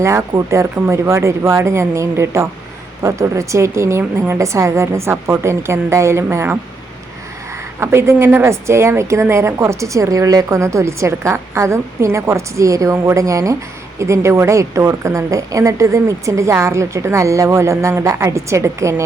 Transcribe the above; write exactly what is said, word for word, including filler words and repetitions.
എല്ലാ കൂട്ടുകാർക്കും ഒരുപാട് ഒരുപാട് നന്ദിയുണ്ട് കേട്ടോ. അപ്പോൾ തുടർച്ചയായിട്ട് ഇനിയും നിങ്ങളുടെ സഹകരണം സപ്പോർട്ടും എനിക്ക് എന്തായാലും വേണം. അപ്പോൾ ഇതിങ്ങനെ റെസ്റ്റ് ചെയ്യാൻ വെക്കുന്ന നേരം കുറച്ച് ചെറിയ ഉള്ളിയൊക്കെ ഒന്ന് തൊലിച്ചെടുക്കുക. അതും പിന്നെ കുറച്ച് ജീരകവും കൂടെ ഞാൻ ഇതിന്റെ കൂടെ ഇട്ട് കൊടുക്കുന്നുണ്ട്. എന്നിട്ടിത് മിക്സിന്റെ ജാറിലിട്ടിട്ട് നല്ലപോലെ ഒന്ന് അങ്ങോട്ട് അടിച്ചെടുക്കുക തന്നെ.